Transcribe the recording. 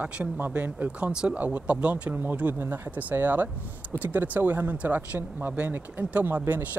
ما بين ال console أو الطبلون شنو الموجود من ناحية السيارة، وتقدر تسوي هم interaction ما بينك انت وما بين الشخص.